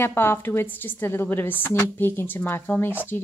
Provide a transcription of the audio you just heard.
Up afterwards, just a little bit of a sneak peek into my filming studio.